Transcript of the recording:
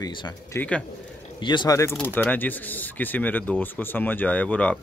Piece हैं, ठीक है। ये सारे कबूतर हैं, जिस किसी मेरे दोस्त को समझ आए वो।